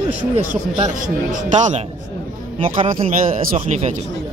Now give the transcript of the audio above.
شوية السوق طالع شوية. طالع مقارنة مع الأسواق اللي فاتوا.